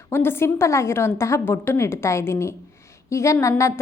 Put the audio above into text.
ಒಂದು ಸಿಂಪಲ್ ಆಗಿರುವಂತಹ ಬೊಟ್ಟು ನೀಡ್ತಾ ಇದ್ದೀನಿ. ಈಗ ನನ್ನ ಹತ್ರ.